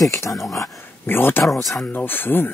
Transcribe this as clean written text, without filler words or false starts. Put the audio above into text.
てきたのが明太郎さんの糞。